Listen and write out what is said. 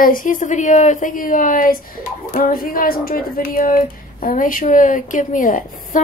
Here's the video. Thank you guys. If you guys enjoyed the video, make sure to give me a thumbs.